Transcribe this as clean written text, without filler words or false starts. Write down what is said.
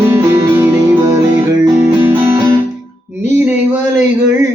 நினைவலைகள், நினைவலைகள்.